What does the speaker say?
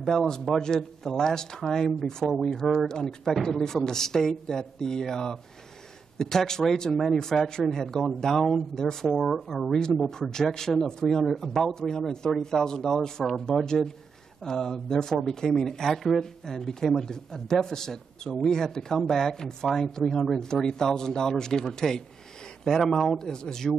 Balanced budget the last time before we heard unexpectedly from the state that the tax rates in manufacturing had gone down. Therefore, our reasonable projection of about $330,000 for our budget therefore became inaccurate and became a deficit. So we had to come back and find $330,000, give or take. That amount, as you